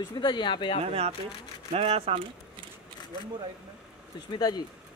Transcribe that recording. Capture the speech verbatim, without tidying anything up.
सुष्मिता जी यहाँ पे, यहाँ पे। मैम यहाँ पे, मैम यहाँ सामने। One more right ma'am. Sushmita ji.